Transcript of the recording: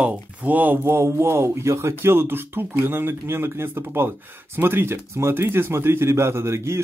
Вау, вау, вау, я хотел эту штуку, и она мне наконец-то попалась. Смотрите, смотрите, смотрите, ребята дорогие.